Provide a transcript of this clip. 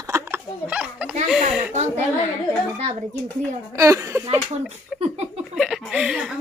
จ้างเจ้าน่ะกล้องเต็มหน้าแต่แม่ตาบ่ได้กินผู้เดียวหลายคน